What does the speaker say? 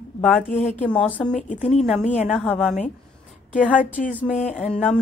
बात यह है कि मौसम में इतनी नमी है ना हवा में कि हर चीज़ में नम।